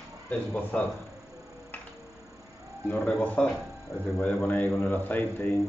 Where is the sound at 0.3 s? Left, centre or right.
Left.